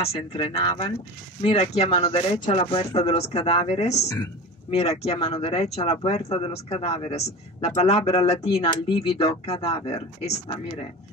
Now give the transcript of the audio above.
Se entrenaban. Mira aquí a mano derecha la puerta de los cadáveres. Mira aquí a mano derecha la puerta de los cadáveres. La palabra latina livido cadáver, esta, mire.